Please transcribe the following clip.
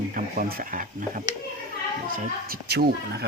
ทำความสะอาดนะครับ ใช้ทิชชู่นะครับ